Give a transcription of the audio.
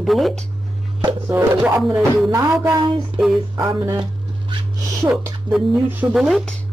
Nutri-Bullet. So what I'm going to do now, guys, is I'm going to shut the Nutribullet.